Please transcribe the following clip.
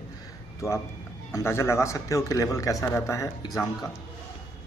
तो आप अंदाज़ा लगा सकते हो कि लेवल कैसा रहता है एग्ज़ाम का।